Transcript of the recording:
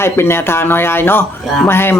ให้เป็นแนวทางน้อยยายเนาะ จ้ะ ไม่ให้